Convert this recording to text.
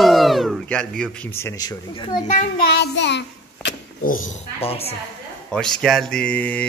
Gel bir öpeyim seni şöyle. Gel bir Buradan geldi. Oh, balsın. Hoş geldin.